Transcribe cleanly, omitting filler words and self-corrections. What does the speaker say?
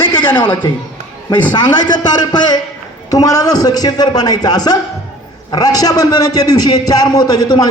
लेके जाने वाला चाहिए. म्हणजे सांगायचं तात्पर्य, तुम्हाला जर सक्सेस जर बनायचं असं, रक्षाबंधनाच्या दिवशी हे चार महत्वाचे तुम्हाला.